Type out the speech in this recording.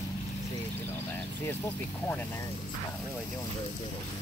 See, look at all that. See, it's supposed to be corn in there, and it's not really doing very good.